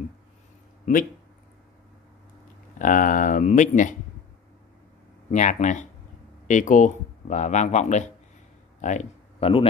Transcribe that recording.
Mic, mic này, nhạc này, echo và vang vọng đây. Đấy, và nút này.